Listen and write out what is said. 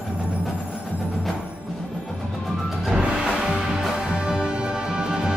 (no speech)